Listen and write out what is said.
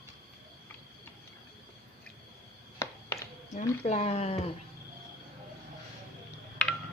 น้ำปลา